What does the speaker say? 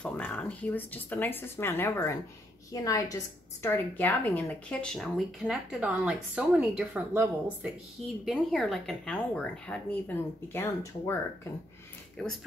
Man. He was just the nicest man ever, and he and I just started gabbing in the kitchen, and we connected on like so many different levels that he'd been here like an hour and hadn't even began to work, and it was